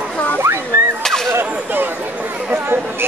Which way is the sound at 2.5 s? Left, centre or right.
Right.